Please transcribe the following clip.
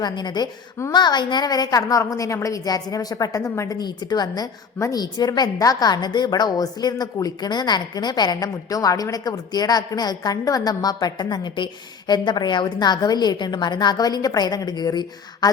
വന്നിനത്. ഉമ്മ വൈകുന്നേരം വരെ കടന്നുറങ്ങുന്നതിന് നമ്മൾ വിചാരിച്ചിന്. പക്ഷെ പെട്ടെന്ന് ഉമ്മണ്ട് നീച്ചിട്ട് വന്ന്, ഉമ്മ നീച്ച് വരുമ്പോൾ എന്താ കാണുന്നത്? ഇവിടെ ഓസിലിരുന്ന് കുളിക്കണ്, നനക്കണ്, പെരണ്ട മുറ്റവും അവിടെ ഇവിടെയൊക്കെ വൃത്തികേടാക്കണ്. അത് കണ്ടു വന്ന ഉമ്മ പെട്ടെന്ന് അങ്ങോട്ട് എന്താ പറയുക, ഒരു നാഗവല്ലി ആയിട്ടുണ്ട് മാറി. നാഗവല്ലിന്റെ പ്രേതം അങ്ങോട്ട് കയറി.